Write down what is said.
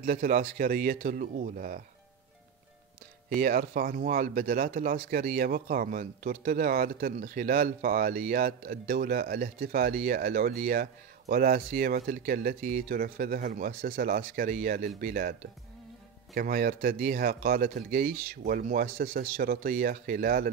البدلة العسكرية الأولى هي أرفع أنواع البدلات العسكرية مقاما، ترتدى عادة خلال فعاليات الدولة الاحتفالية العليا، ولا سيما تلك التي تنفذها المؤسسة العسكرية للبلاد، كما يرتديها قادة الجيش والمؤسسة الشرطية خلال.